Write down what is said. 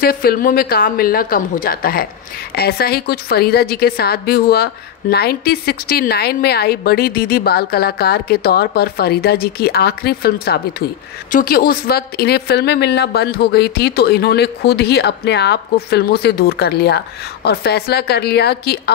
से फिल्मों में काम मिलना कम हो जाता है। ऐसा ही कुछ फरीदा जी के साथ भी हुआ। 1969 में आई बड़ी दीदी बाल कलाकार के तौर पर फरीदा जी की आखिरी फिल्म साबित हुई। क्योंकि उस वक्त इन्हें फिल्में मिलना बंद हो गई थी तो इन्होंने खुद ही अपने आप को फिल्मों से दूर कर लिया और फैसला कर लिया कि।